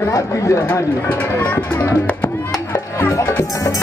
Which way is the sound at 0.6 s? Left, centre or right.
Left.